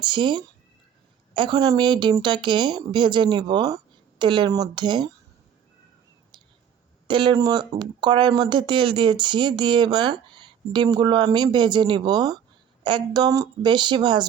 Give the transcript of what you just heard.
এখন আমি এই ডিমটাকে ভেজে নিব তেলের মধ্যে। কড়াইয়ের মধ্যে তেল দিয়েছি, দিয়ে এবার ডিমগুলো আমি ভেজে নিব। একদম বেশি ভাজব।